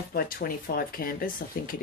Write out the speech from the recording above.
By 25 canvas, I think it